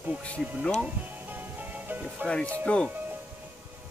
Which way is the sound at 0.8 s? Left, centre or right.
Right.